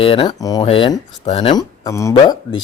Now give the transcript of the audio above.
മോഹയൻ സ്തനം Amba.